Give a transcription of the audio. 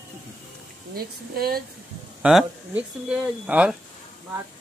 Mix veg. हाँ? Mix veg और? भात।